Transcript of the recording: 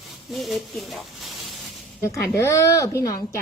มีอึดกินดอก เด้อค่ะเด้อพี่น้องจ๋า